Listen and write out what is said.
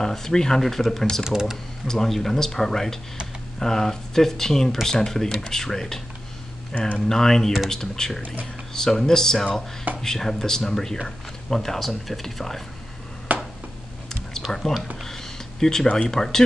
300 for the principal, as long as you've done this part right, 15% for the interest rate, and 9 years to maturity. So in this cell, you should have this number here, 1,055. That's part one. Future value part two.